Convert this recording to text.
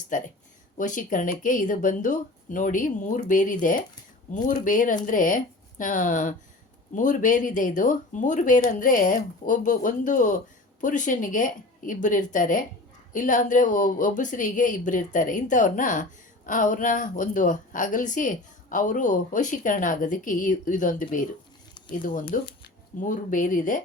ವಶೀಕರಣಕ್ಕೆ ಇದು ಬಂದು ನೋಡಿ, ಮೂರು ಬೇರಿದೆ. ಮೂರು ಬೇರಂದರೆ ಮೂರು ಬೇರಿದೆ ಇದು. ಮೂರು ಬೇರಂದರೆ ಒಂದು ಪುರುಷನಿಗೆ ಇಬ್ಬರು ಇರ್ತಾರೆ, ಇಲ್ಲಾಂದರೆ ಒಬ್ಬ ಸ್ತ್ರೀಗೆ ಇಬ್ಬರು ಇರ್ತಾರೆ. ಇಂಥವ್ರನ್ನ ಅವ್ರನ್ನ ಒಂದು ಅಗಲಿಸಿ ಅವರು ವಶೀಕರಣ ಆಗೋದಕ್ಕೆ ಇದೊಂದು ಬೇರು. ಇದು ಒಂದು ಮೂರು ಬೇರಿದೆ.